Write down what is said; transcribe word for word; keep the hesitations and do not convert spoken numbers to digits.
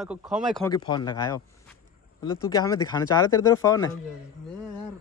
खो मैं खो के फोन लगायो, मतलब तू क्या हमें दिखाना चाह रहा है तेरे तरफ फोन है? यार।